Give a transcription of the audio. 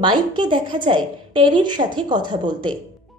মাইককে দেখা যায় টেরির সাথে কথা বলতে।